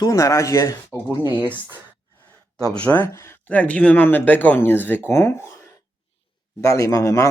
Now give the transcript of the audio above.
Tu na razie ogólnie jest dobrze. Tu jak widzimy, mamy begonię zwykłą. Dalej mamy